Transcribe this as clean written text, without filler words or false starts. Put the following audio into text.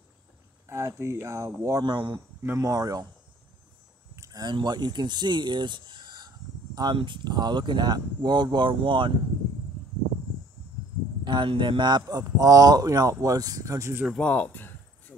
At the War Memorial. And what you can see is I'm looking at World War I and the map of all, what countries are involved. So